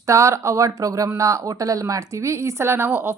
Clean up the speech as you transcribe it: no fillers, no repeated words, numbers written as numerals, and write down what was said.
Star award ಪ್ರೋಗ್ರಾಮ್ನ ಹೋಟೆಲಲ್ಲಿ ಮಾಡ್ತೀವಿ. ಈ ಸಲ ನಾವು.